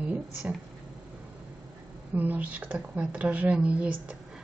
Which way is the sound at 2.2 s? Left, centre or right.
Centre.